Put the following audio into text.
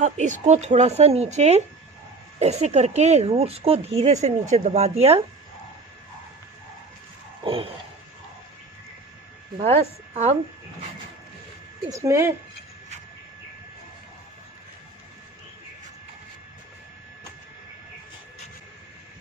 अब इसको थोड़ा सा नीचे ऐसे करके रूट्स को धीरे से नीचे दबा दिया। बस अब इसमें।